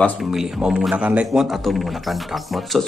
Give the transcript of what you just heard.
Bebas memilih mau menggunakan light mode atau menggunakan dark mode.